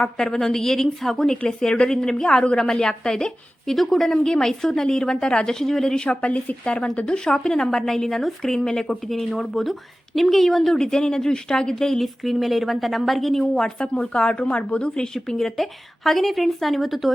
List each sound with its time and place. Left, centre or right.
0.2 s a woman's voice: centre
2.6 s a woman's voice: centre
3.8 s a woman's voice: centre
6.1 s a woman's voice: left
7.0 s a woman's voice: centre
9.0 s a woman's voice: centre
13.8 s a woman's voice: left
15.4 s a woman's voice: centre